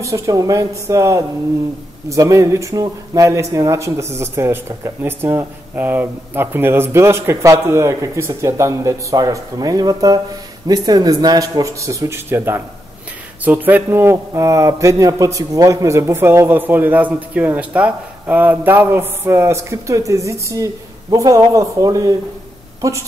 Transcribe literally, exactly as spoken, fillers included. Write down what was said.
В същия момент за мен лично най-лесният начин да се застреляш в крака. Наистина, ако не разбираш каква, какви са тия данни, дето слагаш в променливата, наистина не знаеш какво ще се случи с тия данни. Съответно, предния път си говорихме за buffer overflow и разни такива неща. Да, в скриптовите езици buffer overflow почти.